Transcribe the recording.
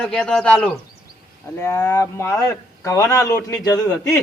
કેતો ચાલુ. અલ્યા, મારે ઘવાના લોટની જરૂર હતી.